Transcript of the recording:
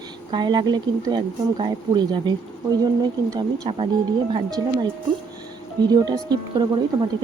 গায়ে লাগলে কিন্তু একদম গায়ে পুড়ে যাবে। ওই জন্যই কিন্তু আমি চাপা দিয়ে দিয়ে ভাজছিলাম। আর একটু ভিডিওটা স্কিপ করে করেই তোমাদেরকে।